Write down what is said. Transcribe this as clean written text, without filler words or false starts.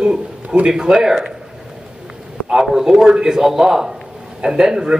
Who declare our Lord is Allah and then